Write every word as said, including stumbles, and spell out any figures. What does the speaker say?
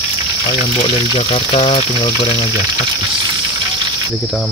Ayam bawa dari Jakarta, tinggal goreng aja, praktis. Jadi kita.